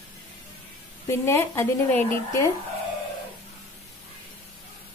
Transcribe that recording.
പിന്നെ അതിന് വേണ്ടിയിട്ട്.